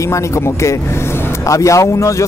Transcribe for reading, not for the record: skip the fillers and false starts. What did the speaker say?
He-Man y como que había unos, yo